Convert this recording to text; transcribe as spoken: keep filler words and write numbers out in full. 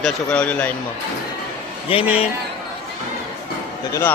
બધા છોકરાઓ જો લાઈનમાં. જયમીન, તો ચલો.